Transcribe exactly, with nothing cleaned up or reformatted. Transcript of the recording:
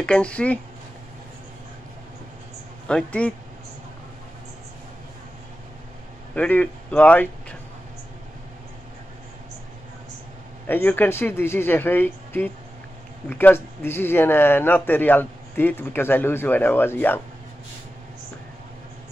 You can see my teeth very white, and you can see this is a fake teeth because this is an, uh, not a real teeth because I lose when I was young.